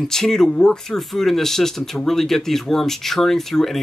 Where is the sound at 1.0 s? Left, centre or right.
Centre.